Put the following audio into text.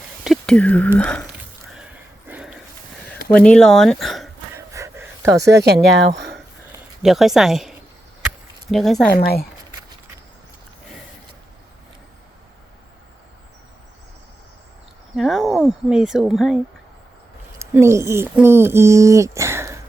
ดู วันนี้ร้อน ถอดเสื้อแขนยาว เดี๋ยวค่อยใส่ เดี๋ยวค่อยใส่ใหม่ เอ้า ไม่ซูมให้ นี่อีก นี่อีก